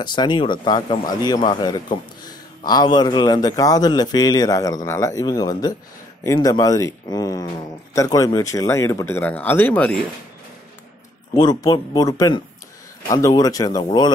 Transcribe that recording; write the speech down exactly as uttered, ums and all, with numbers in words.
சனியோட தாக்கம் அதிகமாக இருக்கும். அவர்கள் அந்த காதலில் ஃபெயிலியர் ஆகிறதுனால இவங்க வந்து இந்த மாதிரி தற்கொலை முயற்சிகள்லாம் ஈடுபட்டுக்கிறாங்க. அதே மாதிரி ஒரு பொ ஒரு பெண் அந்த ஊரை சேர்ந்தவங்களோ.